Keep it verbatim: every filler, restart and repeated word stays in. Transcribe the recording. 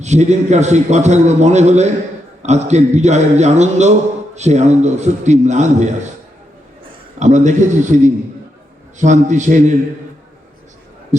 সেদিনকার সেই কথাগুলো মনে হলে আজকের বিজয়ের যে আনন্দ, সেই আনন্দ সত্যি ম্লান হয়ে আসে। আমরা দেখেছি সেদিন শান্তি সেনের।